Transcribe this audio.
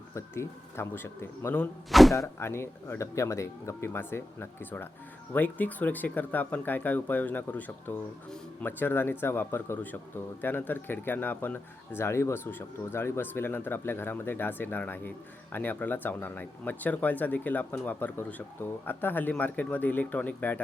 उत्पत्ती थांबू शकते. म्हणून गटार आणि डबक्यामध्ये गप्पी मासे नक्की सोडा. वैयक्तिक सुरक्षेकरता आपण काय काय उपाययोजना करू शकतो? मच्छरदाणीचा वापर करू शकतो. त्यानंतर खिडक्यांना आपण जाळी बसवू शकतो. जाळी बसविल्यानंतर आपल्या घरामध्ये डास येणार नाहीत आणि आपल्याला चावणार नाहीत. मच्छर कॉईलचा देखील आपण वापर करू शकतो. आता हल्ली मार्केटमध्ये इलेक्ट्रॉनिक बॅट.